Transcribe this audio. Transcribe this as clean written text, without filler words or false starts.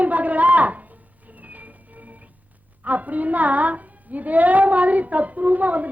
பாக்குறா அப்படின்னா இதே மாதிரி தத்ரூபமா வந்து.